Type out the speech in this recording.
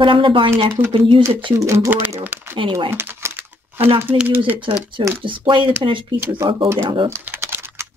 But I'm going to bind that hoop and use it to embroider anyway. I'm not going to use it to display the finished pieces. I'll go down the